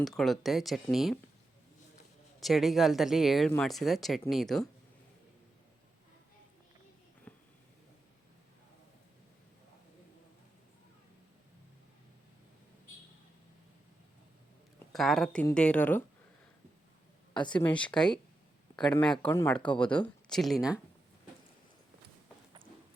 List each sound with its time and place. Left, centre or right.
0.2 s speech: centre
2.4 s speech: centre
7.3 s a sound: centre
14.9 s speech: centre
17.3 s speech: centre
17.7 s speech: centre